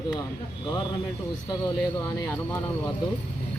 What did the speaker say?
Government ఇస్తుందో లేదో అనే అనుమానం వద్దు.